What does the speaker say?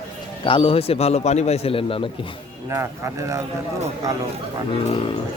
কালো হয়েছে, ভালো পানি পাইছিলেন না নাকি? না, খাদে জাল তো কালো।